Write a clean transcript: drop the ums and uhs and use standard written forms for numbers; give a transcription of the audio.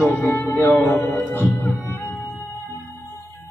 Pero.